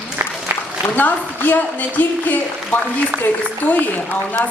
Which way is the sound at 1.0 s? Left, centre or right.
Left.